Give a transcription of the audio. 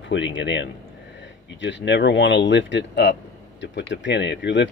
Putting it in. You just never want to lift it up to put the pin in. If you're lifting